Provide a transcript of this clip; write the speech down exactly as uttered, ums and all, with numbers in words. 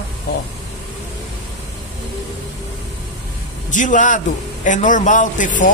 Ó. De lado é normal ter